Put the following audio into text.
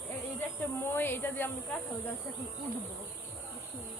এটা একটা মই, এটা দিয়ে আমি কাঁঠাল গাছ এখন উঠবো।